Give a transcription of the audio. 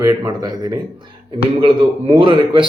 Wait ಮಾಡ್ತಾ ಇದ್ದೀನಿ. ನಿಮ್ಗಳದ್ದು ಮೂರು ರಿಕ್ವೆಸ್ಟ್.